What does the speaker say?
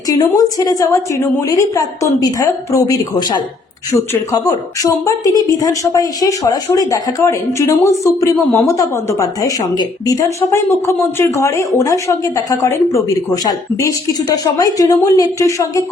তৃণমূল ছেড়ে যাওয়া তৃণমূলেরই প্রাক্তন বিধায়ক প্রবীর ঘোষাল। সূত্রের খবর, সোমবার তিনি বিধানসভায় এসে সরাসরি দেখা করেন তৃণমূল সুপ্রিমো মমতা বন্দ্যোপাধ্যায়ের সঙ্গে। বিধানসভায় মুখ্যমন্ত্রীর ঘরে ওনার সঙ্গে দেখা করেন প্রবীর ঘোষাল। বেশ কিছুটা সময় তৃণমূল নেত্রীর সঙ্গে।